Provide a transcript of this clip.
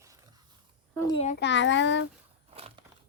Hindi akala.